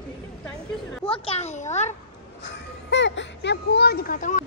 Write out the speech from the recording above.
Thank you. वो क्या है यार? मैं आपको वो दिखाता हूँ।